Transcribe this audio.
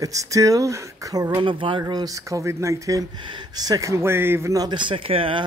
It's still coronavirus, COVID-19, second wave, not the second.